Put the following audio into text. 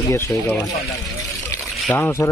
1151. ધાણું.